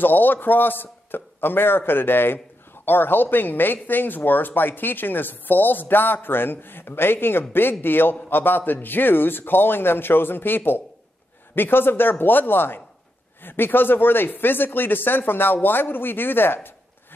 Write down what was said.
All across America today are helping make things worse by teaching this false doctrine, making a big deal about the Jews, calling them chosen people because of their bloodline, because of where they physically descend from. Now, why would we do that?